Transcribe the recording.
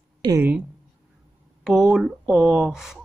A pole of.